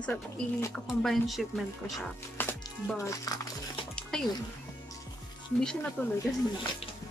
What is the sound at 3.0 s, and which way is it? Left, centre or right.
Speech, centre.